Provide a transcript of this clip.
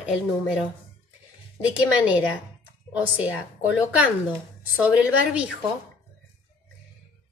El número. ¿De qué manera? O sea, colocando sobre el barbijo.